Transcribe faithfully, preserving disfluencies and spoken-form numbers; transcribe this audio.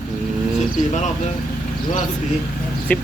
อืม สิบปีมารอบนึงหรือว่าทุกปี สิบ